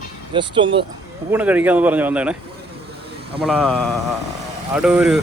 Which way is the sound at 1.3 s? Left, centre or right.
Centre.